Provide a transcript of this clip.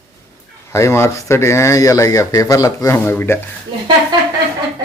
High marks తోటి ఇలా ఇక పేపర్లు వస్తుంది మా బిడ్డ.